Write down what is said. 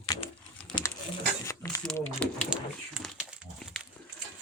На силовой подключу.